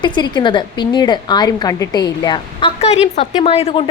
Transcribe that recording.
പൊട്ടിച്ചിരിക്കുന്നത് പിന്നീട് ആരും കണ്ടിട്ടേയില്ല. അക്കാര്യം സത്യമായതുകൊണ്ട്.